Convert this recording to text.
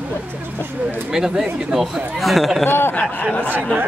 Vanmiddag deed hij het nog.